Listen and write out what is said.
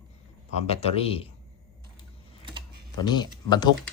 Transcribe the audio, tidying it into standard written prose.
พร้อมแบตเตอรี่ ตัวนี้บรรทุก